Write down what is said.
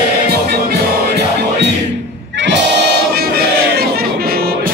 Con gloria morir.